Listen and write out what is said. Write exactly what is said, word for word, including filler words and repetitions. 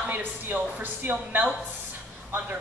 Made of steel, for steel melts under.